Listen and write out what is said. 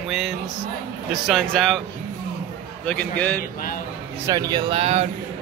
Winds, the sun's out, looking good, starting to get loud.